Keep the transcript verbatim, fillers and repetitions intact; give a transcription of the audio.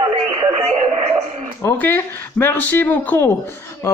Ok, merci beaucoup.